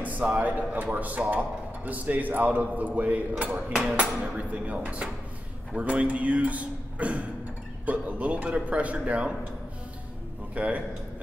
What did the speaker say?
Side of our saw. This stays out of the way of our hands and everything else. We're going to put a little bit of pressure down, okay?